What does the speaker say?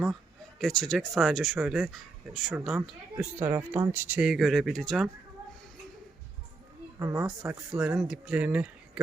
Geçecek. Sadece şöyle şuradan üst taraftan çiçeği görebileceğim. Ama saksıların diplerini